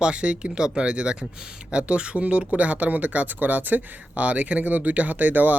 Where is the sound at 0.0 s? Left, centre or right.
Right.